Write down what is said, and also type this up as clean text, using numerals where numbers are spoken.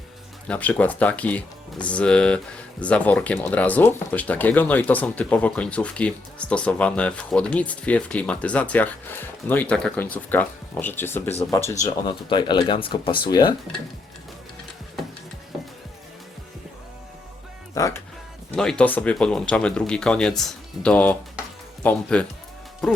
Na przykład taki z zaworkiem od razu, coś takiego. No i to są typowo końcówki stosowane w chłodnictwie, w klimatyzacjach. No i taka końcówka, możecie sobie zobaczyć, że ona tutaj elegancko pasuje. Tak. No i to sobie podłączamy drugi koniec do pompy.